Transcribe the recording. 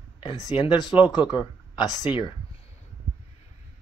Enciende el slow cooker a sear.